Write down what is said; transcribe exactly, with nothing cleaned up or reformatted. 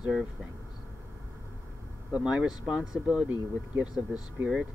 Deserve things. But my responsibility with gifts of the Spirit.